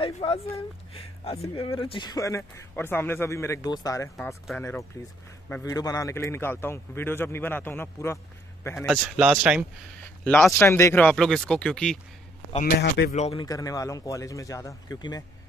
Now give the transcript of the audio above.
आसिफ, आसिफ ये मेरा जीवन है। और सामने से अभी मेरे एक दोस्त आ रहे हैं, मास्क पहने रहो प्लीज़। मैं वीडियो बनाने के लिए निकालता हूँ, वीडियो जब नहीं बनाता हूँ ना पूरा पहने। आज लास्ट टाइम देख रहे हो आप लोग इसको, क्योंकि अब मैं यहाँ पे व्लॉग नहीं करने वाला हूँ कॉलेज में ज़्यादा, क्योंकि मैं।